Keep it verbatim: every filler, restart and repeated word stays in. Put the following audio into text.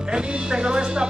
Él integró esta